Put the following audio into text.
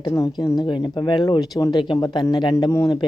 നോക്കി നിന്ന് കഴിഞ്ഞപ്പോൾ വെള്ളം ഒഴിച്ചു കൊണ്ടിരിക്കുമ്പോൾ തന്നെ 2-3 പേര്.